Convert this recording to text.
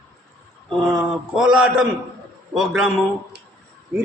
Kolatam programme.